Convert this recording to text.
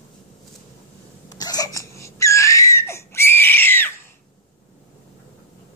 (no speech)